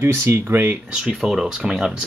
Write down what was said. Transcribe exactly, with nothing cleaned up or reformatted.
Do see great street photos coming out of this.